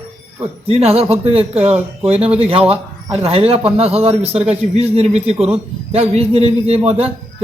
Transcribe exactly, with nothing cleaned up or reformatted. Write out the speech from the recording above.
तीन हजार फक्त एक, अ, कोयनेमध्ये घ्यावा आणि राहिलेल्या पन्नास हजार विसर्गाची वीज निर्मिती करून त्या वीज निर्मितीमध्ये.